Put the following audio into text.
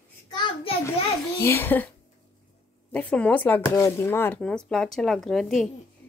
Scap de grădii. E frumos la grădii, Marc, nu-ți place la grădii?